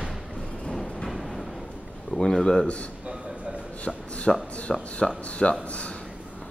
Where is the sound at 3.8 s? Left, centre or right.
Left.